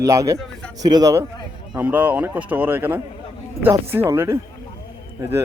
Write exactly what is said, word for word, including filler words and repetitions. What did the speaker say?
লাগে ছিঁড়ে যাবে। আমরা অনেক কষ্ট করে এখানে যাচ্ছি অলরেডি। এই যে।